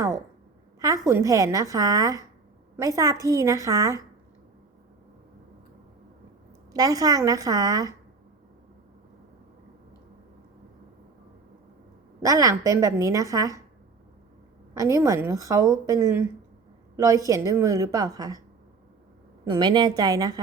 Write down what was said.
พระขุนแผนนะคะ ไม่ทราบที่นะคะ ด้านข้างนะคะ ด้านหลังเป็นแบบนี้นะคะ อันนี้เหมือนเขาเป็นรอยเขียนด้วยมือหรือเปล่าคะ หนูไม่แน่ใจนะคะ